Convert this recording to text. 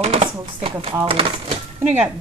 Smoke stick of olives. Then I got